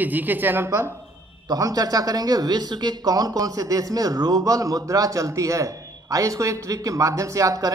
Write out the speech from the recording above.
GK channel पर। तो हम चर्चा करेंगे विश्व के कौन कौन से देश में रूबल मुद्रा चलती है। आइए इसको एक ट्रिक के माध्यम से याद करें।